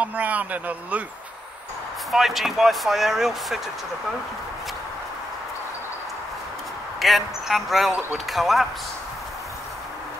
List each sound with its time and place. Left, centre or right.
0.0 s speech: right
2.0 s speech: centre
7.0 s speech: centre